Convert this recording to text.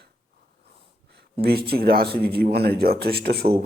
বৃশ্চিক রাশির জীবনে যথেষ্ট সৌভাগ্য।